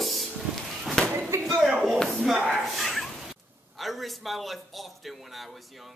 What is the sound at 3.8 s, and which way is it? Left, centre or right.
Speech, centre.